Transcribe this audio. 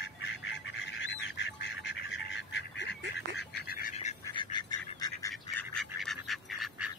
(no speech)